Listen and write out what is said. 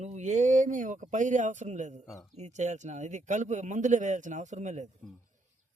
నువ్వు ఏమి ఒక పైరే అవసరం లేదు. ఇది చేయాల్సిన, ఇది కలుపు మందులే వేయాల్సిన అవసరమే లేదు.